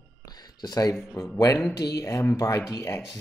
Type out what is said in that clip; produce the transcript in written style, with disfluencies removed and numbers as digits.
To say when dm by dx is